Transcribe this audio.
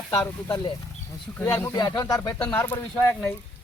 તારું તું તાર લે. તું યાર, હું બેઠો ને તાર ભાઈ, તને મારા પર વિશ્વાસ કે નહીં?